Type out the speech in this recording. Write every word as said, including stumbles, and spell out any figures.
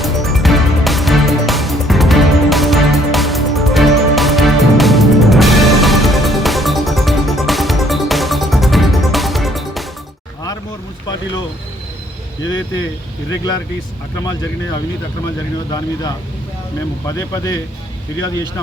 ఆర్మూర్ మున్సిపాలిటీలో ఏదైతే ఇర్రెగ్యులారిటీస్, అక్రమాలు జరిగినాయో, అవినీతి అక్రమాలు జరిగినాయో, దాని మీద మేము పదే పదే ఫిర్యాదు చేసినాం.